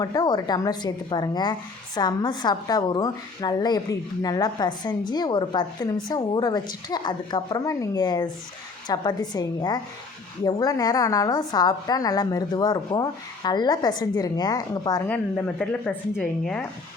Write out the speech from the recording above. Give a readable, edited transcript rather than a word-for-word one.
மட்டும் ஒரு டம்ளர் சேர்த்து பாருங்கள், செம்ம சாஃப்டாக வரும். நல்லா எப்படி நல்லா பிசைஞ்சு ஒரு 10 நிமிஷம் ஊற வச்சுட்டு அதுக்கப்புறமா நீங்கள் சப்பாத்தி செய்யுங்க. எவ்வளோ நேரம் ஆனாலும் சாப்பிட்டா நல்லா மிருதுவாக இருக்கும். நல்லா பிசைஞ்சிருங்க. இங்கே பாருங்கள், இந்த மெத்தடில் பிசைஞ்சு வைங்க.